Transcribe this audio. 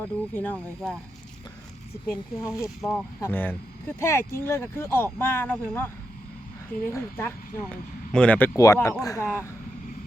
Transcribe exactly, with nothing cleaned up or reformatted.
ดูพี่น้องเลยว่าสิเป็นคือเฮาเฮ็ดบ่ครับ แม่น คือแท้จริงเลยก็คือออกมาเนาะพี่น้องเนาะจึงได้ฮู้จักพี่น้อง มื้อนั้นไปกวด ว่าอ้นก็